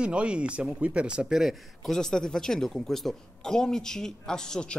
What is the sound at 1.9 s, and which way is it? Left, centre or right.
A woman's voice, centre.